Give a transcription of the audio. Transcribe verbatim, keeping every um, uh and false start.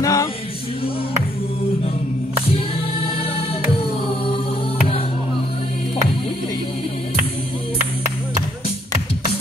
Na.